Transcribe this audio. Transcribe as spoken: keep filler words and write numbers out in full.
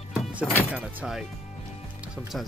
Sits kind of tight. Sometimes.